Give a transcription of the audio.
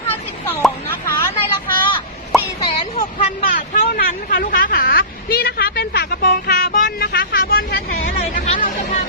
2012 นะคะ ในราคา 406,000 บาทเท่านั้นค่ะลูกค้าค่ะนี่นะคะเป็นฝากระโปรงคาร์บอนนะคะ คาร์บอนแท้ๆเลยนะคะ เราจะพา